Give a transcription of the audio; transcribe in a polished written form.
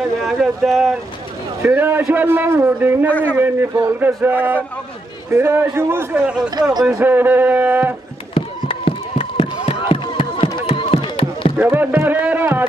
Firaash wallow dhig nabigeenni foolka saar, firaash ugu seexo sooqisoodaya. Gabadha reeraha.